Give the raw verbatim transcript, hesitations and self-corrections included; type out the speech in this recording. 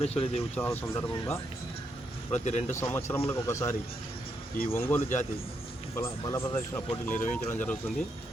చౌడేశ్వరి దేవి ఉత్సవాల సందర్భంగా ప్రతి రెండు సంవత్సరములకు ఒకసారి ఈ ఒంగోలు జాతి బల బల ప్రదర్శన పోటీలు నిర్వహించడం జరుగుతుంది.